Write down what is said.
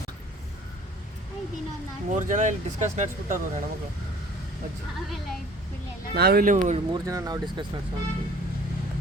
ಮೂರು ಜನ ಇಲ್ಲಿ ಡಿಸ್ಕಸ್ ನಡೆಸ್ಬಿಟ್ಟಾರ ಹೆಣ್ಮಕ್ಳು ಅಜ್ಜಿ. ನಾವಿಲ್ಲಿ ಮೂರು ಜನ ನಾವು ಡಿಸ್ಕಸ್ ನಡ್ಸ್ಬಿಡ್ತೀವಿ.